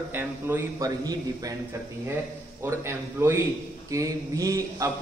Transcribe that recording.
Employee पर ही depend करती है और एम्प्लॉई के भी।